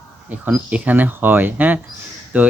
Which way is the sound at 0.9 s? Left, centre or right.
Right.